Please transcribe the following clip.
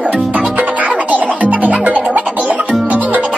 තව එකට කාරම කෙල්ල හිත වෙලා නුඹ නුඹට බිල්ල. එකින් එක.